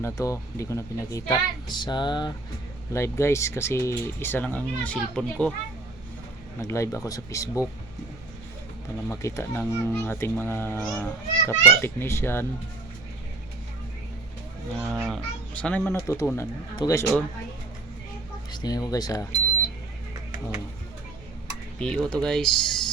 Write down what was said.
Na to, hindi ko na pinakita sa live guys kasi isa lang ang cellphone ko. Nag-live ako sa Facebook para makita ng ating mga kapwa technician na sana'y man natutunan. Ito guys, oh. Tingnan ko guys ha. Oh. PO to guys.